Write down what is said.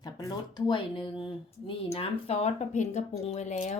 สับปะรดถ้วยหนึ่งนี่น้ำซอสป้าเพนก็ปรุงไว้แล้ว